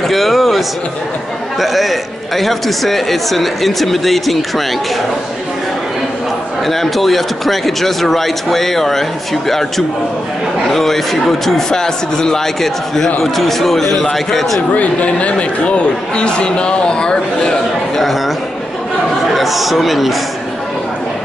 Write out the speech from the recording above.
Goes. I have to say it's an intimidating crank. And I'm told you have to crank it just the right way, or if you are too, you know, if you go too fast, it doesn't like it. If you go too slow, it doesn't like it. It's a very dynamic load. Easy now, hard then. Uh-huh. There's so many.